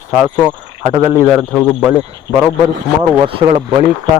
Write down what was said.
ಸಾಧಿಸೋ ಹಠದಲ್ಲಿ ಇದ್ದಾರೆ ಅಂತ ಹೇಳೋದು. ಬರೋಬ್ಬರಿ ಸುಮಾರು ವರ್ಷಗಳ ಬಳಿಕ.